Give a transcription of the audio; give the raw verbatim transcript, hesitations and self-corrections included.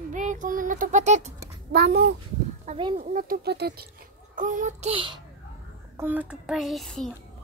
Ve comiendo tu patatita. Vamos a ver tu patatita. ¿Cómo te, cómo te pareció?